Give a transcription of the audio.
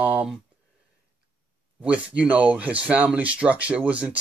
With, you know, his family structure was